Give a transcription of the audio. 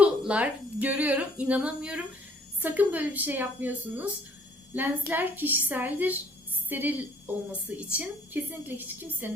Görüyorum, inanamıyorum. Sakın böyle bir şey yapmıyorsunuz. Lensler kişiseldir. Steril olması için kesinlikle hiç kimsenin